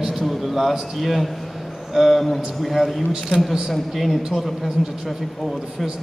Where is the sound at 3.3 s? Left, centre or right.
Centre.